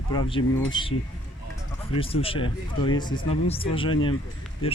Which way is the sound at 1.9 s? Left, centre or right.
Centre.